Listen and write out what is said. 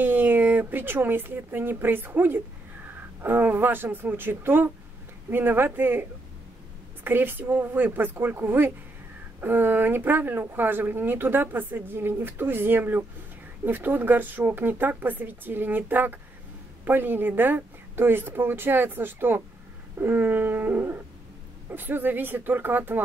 И причем, если это не происходит в вашем случае, то виноваты, скорее всего, вы, поскольку вы неправильно ухаживали, не туда посадили, не в ту землю, не в тот горшок, не так посветили, не так полили, да? То есть получается, что все зависит только от вас.